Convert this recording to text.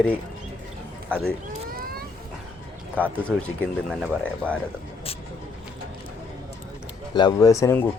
അത് കാത്തു സൂക്ഷിക്കുന്നുണ്ടെന്ന് തന്നെ പറയാം ഭാരതം. ലവേഴ്സിനും.